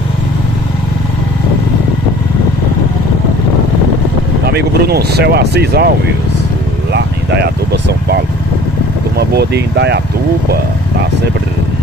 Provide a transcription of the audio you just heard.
Meu amigo Bruno Céu Assis Alves, lá em Indaiatuba, São Paulo. Turma boa de Indaiatuba, tá sempre